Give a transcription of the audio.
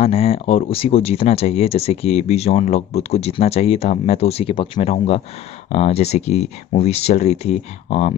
है और उसी को जीतना चाहिए, जैसे कि बिजॉन लॉकबूथ को जीतना चाहिए था, मैं तो उसी के पक्ष में रहूँगा। जैसे कि मूवीज़ चल रही थी।